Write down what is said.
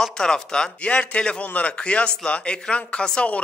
Alt taraftan diğer telefonlara kıyasla ekran kasa